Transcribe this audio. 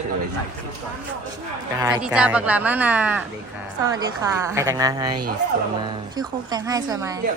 สวัสดีจ้าบักลามานา สวัสดีค่ะ สวัสดีค่ะ ใครแต่งหน้าให้สวยมาก พี่คุกแต่งให้สวยไหม